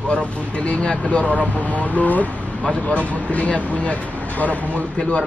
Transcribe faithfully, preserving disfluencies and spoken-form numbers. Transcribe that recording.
Orang pun telinga, keluar orang pun mulut, masuk orang pun telinga, punya orang pun mulut, keluar.